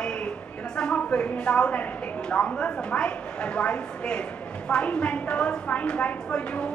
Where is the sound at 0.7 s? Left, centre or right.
Centre.